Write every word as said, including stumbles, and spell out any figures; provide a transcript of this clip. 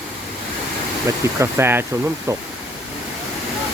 มาจิบกาแฟชมน้ำตก